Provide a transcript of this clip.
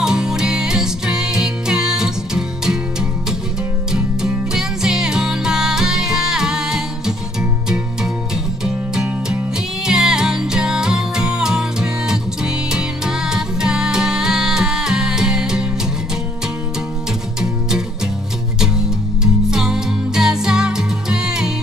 Road is straight cast, winds in my eyes. The engine roars between my thighs. From desert rain.